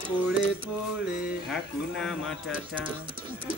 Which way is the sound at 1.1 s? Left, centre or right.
Centre.